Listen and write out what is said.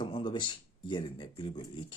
Onda 5 yerine 1 bölü 2.